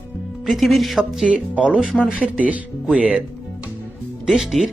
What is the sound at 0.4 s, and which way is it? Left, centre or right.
Speech, centre.